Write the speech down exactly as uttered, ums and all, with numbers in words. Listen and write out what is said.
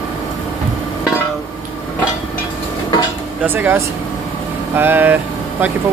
So that's it, guys. Uh, thank you for